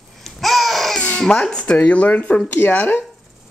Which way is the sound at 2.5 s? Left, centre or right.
Left.